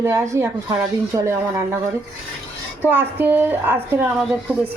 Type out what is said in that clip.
আসি, এখন সারাদিন চলে আমার রান্নাঘরে। তো আজকের আমাদের খুব।